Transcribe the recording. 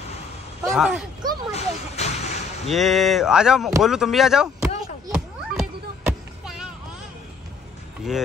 हाँ ये आ जाओ गोलू, तुम भी आ जाओ। ये।